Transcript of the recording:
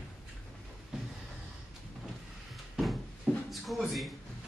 Scusi.